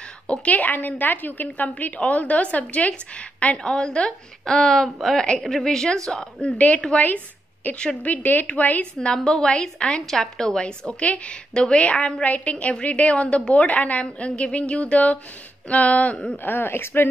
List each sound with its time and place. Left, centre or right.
0.3 s a woman's voice: left
7.7 s a woman's voice: left
9.0 s a woman's voice: centre
16.4 s speech: left